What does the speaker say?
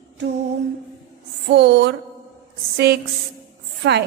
2, 4, 6, 5.